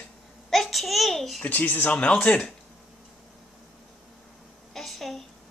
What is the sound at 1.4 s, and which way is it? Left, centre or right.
Speech, left.